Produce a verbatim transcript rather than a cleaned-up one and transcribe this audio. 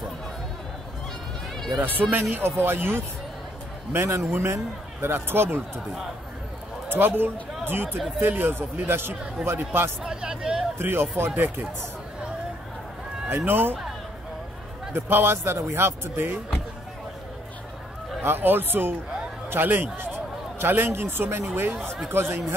There are so many of our youth, men and women, that are troubled today. Troubled due to the failures of leadership over the past three or four decades. I know the powers that we have today are also challenged. Challenged in so many ways because they inherit.